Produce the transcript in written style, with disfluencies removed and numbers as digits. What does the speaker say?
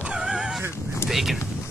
Bacon.